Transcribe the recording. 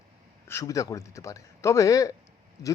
সুবিধা করে দিতে পারে। তবে।